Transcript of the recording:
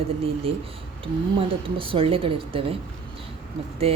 ಇಲ್ಲಿ ತುಂಬ ಅಂದರೆ ತುಂಬ ಸೊಳ್ಳೆಗಳಿರ್ತವೆ. ಮತ್ತು.